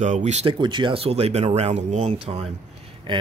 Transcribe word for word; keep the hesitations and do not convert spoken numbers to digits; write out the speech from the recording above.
Uh, we stick with Jesel. They've been around a long time.